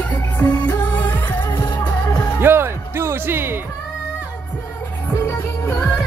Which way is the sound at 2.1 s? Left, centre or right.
Left.